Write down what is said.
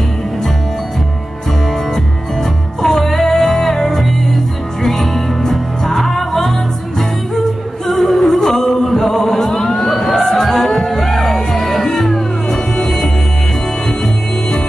Where is the dream I once knew? Oh Lord, so please.